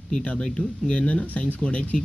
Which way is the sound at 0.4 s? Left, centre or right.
Left.